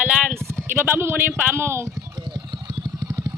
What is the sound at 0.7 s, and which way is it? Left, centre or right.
Speech, right.